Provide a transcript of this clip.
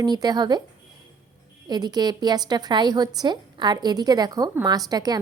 নিতে হবে। এদিকে পেঁয়াজটা ফ্রাই হচ্ছে, আর এদিকে দেখো মাছটাকে।